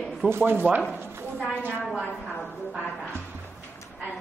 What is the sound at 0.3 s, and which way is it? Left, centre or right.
Chopping, right.